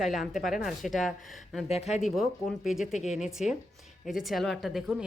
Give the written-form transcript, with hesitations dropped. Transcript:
চাইলে আনতে পারেন। আর সেটা দেখাই দিব কোন পেজে থেকে এনেছি। এই যে সালোয়ারটা দেখুন।